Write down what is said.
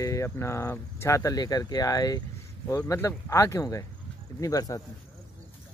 अपना छाता लेकर के आए, और मतलब आ क्यों गए इतनी बरसात में?